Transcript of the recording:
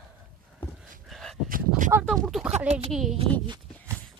Arda vurdu kaleci Yiğit.